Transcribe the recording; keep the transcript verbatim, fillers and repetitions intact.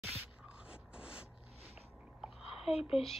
Hi, Bessie.